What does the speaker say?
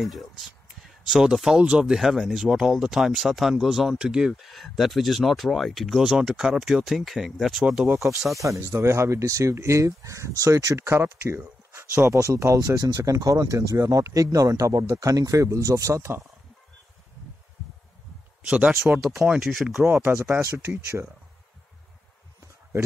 Angels. So the fowls of the heaven is what all the time Satan goes on to give that which is not right. It goes on to corrupt your thinking. That's what the work of Satan is. The way how he deceived Eve, so it should corrupt you. So Apostle Paul says in 2 Corinthians, we are not ignorant about the cunning fables of Satan. So that's what the point. You should grow up as a pastor teacher. It